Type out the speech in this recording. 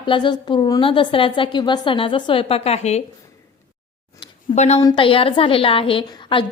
आपला जो पूर्ण दसऱ्याचा किंवा सणाचा स्वयंपाक आहे बनवून तयार झालेला आहे.